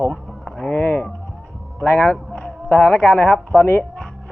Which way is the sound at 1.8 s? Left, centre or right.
Left.